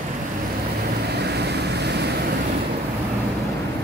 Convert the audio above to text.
(no speech)